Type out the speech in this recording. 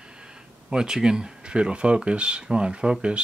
What you can, if it'll focus, come on, focus.